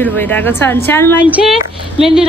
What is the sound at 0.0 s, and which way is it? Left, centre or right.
Speech, centre.